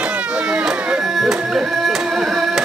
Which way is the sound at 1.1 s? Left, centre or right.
Centre.